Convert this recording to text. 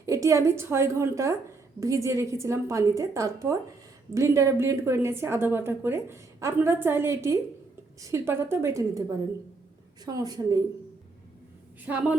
এটি আমি 6 ঘন্টা ভিজিয়ে রেখেছিলাম পানিতে, তারপর ব্লেন্ডারে ব্লেন্ড করে নিয়েছি আদা বাটা করে। আপনারা চাইলে এটি শিলপাটাতেও বেটে নিতে পারেন, সমস্যা নেই। সামান্য।